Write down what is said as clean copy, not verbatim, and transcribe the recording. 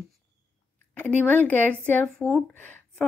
Animal gets their food.